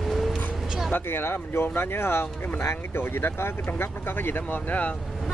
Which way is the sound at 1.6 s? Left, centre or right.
Left.